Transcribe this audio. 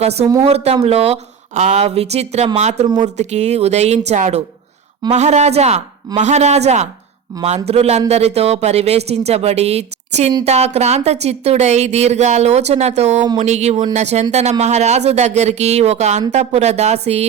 సుముహూర్తంలో ఆ విచిత్ర మాతృమూర్తికి ఉదయించాడు. మహారాజా, మహారాజా! మంత్రులందరితో పరివేష్టించబడి చింతాక్రాంత చిత్తుడై దీర్ఘాలోచనతో మునిగి ఉన్న శంతన మహారాజు దగ్గరికి ఒక అంతఃపుర దాసి.